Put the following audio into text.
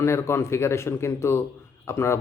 Configuration কিন্তু আপনারা।